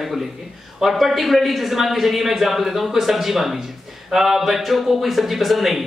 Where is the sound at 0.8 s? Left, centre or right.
Centre.